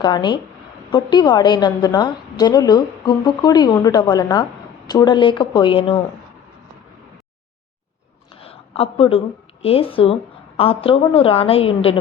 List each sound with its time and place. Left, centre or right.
0.0 s a woman's voice: centre
8.3 s a woman's voice: left